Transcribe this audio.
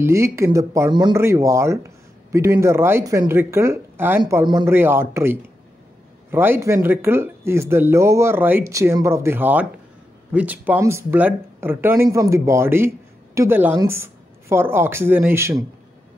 Leak in the pulmonary valve between the right ventricle and pulmonary artery. Right ventricle is the lower right chamber of the heart which pumps blood returning from the body to the lungs for oxygenation.